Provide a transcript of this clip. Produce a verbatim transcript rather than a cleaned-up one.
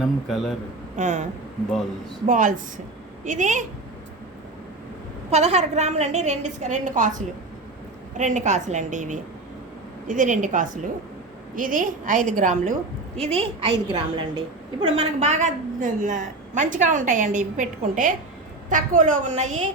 Colour ఆ. Balls. Balls. ఇది పదహారు గ్రాములండి. రెండు రెండు కాసులు, రెండు కాసులండి ఇవి. ఇది రెండు కాసులు, ఇది ఐదు గ్రాములు, ఇది ఐదు గ్రాములండి. ఇప్పుడు మనకు బాగా మంచిగా ఉంటాయండి ఇవి పెట్టుకుంటే. తక్కువలో ఉన్నాయి.